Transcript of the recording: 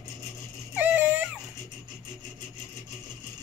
(no speech)